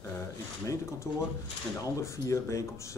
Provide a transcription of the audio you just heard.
In het gemeentekantoor. En de andere 4 bijeenkomsten.